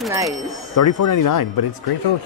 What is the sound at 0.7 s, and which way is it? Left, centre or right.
Speech, left.